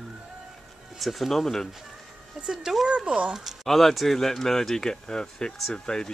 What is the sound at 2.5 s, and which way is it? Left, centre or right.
Speech, centre.